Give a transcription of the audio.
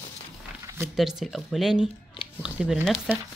بالدرس الأولاني واختبر نفسك.